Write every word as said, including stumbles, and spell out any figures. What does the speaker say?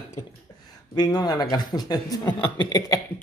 Bingung anak-anak.